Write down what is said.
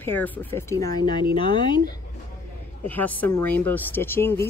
Pair for $59.99. It has some rainbow stitching. These